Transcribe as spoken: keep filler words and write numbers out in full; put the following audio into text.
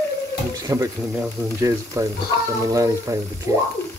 We've just come back from the mountains and Jazz playing with the, I mean Lani's playing with the cat.